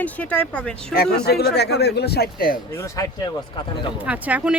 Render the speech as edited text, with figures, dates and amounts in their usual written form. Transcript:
সেটাই পাবেন। শুধু এখন যেগুলো দেখাবে এগুলো 60 টাকা। এগুলো 60 টাকা গজ কাতান কাপড়। আচ্ছা, এখন।